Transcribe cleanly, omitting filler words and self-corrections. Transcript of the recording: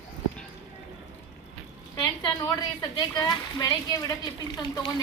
Friends ನೋಡ್ರಿ, ಸದ್ಯಕ್ಕೆ ಬೆಳಗ್ಗೆ ವಿಡಿಯೋ ಕ್ಲಿಪ್ಪಿಂಗ್ಸ್ ಅಂತ ತೊಗೊಂಡೆ.